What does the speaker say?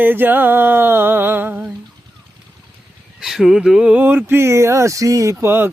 যায় সুদূর পিয়াসী।